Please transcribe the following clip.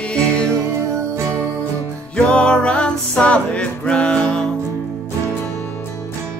You're on solid ground.